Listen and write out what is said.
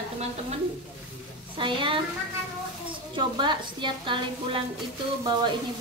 Teman-teman, saya coba setiap kali pulang itu bawa ini.